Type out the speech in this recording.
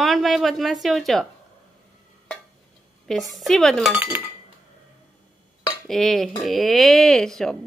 କ'ଣ ପାଇଁ ବଦମାସି ହଉଛ? ବେଶୀ ବଦମାସି। ଏ ହେ, ସବୁ।